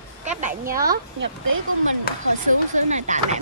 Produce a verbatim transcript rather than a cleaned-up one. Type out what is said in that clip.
Các bạn nhớ nhật ký của mình hồi xưa xưa này tại bạn.